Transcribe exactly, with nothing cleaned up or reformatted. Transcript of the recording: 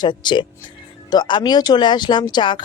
বসাচ্ছে। তো আমিও চলে আসলাম চা।